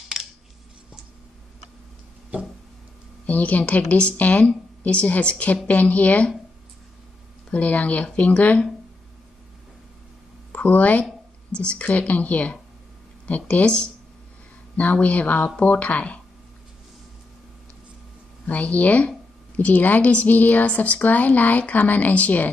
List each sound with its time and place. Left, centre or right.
0.2 s a sound: centre
3.3 s a woman's voice: left
7.5 s a woman's voice: left
10.5 s a woman's voice: left
18.4 s a woman's voice: left